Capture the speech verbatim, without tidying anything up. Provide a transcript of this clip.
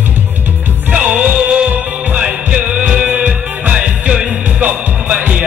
សូមហើយជើហើយជួយកុំមក។